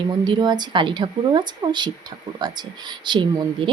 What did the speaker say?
মন্দিরও আছে, কালী ঠাকুরও আছে এবং শিব ঠাকুরও আছে। সেই মন্দিরে।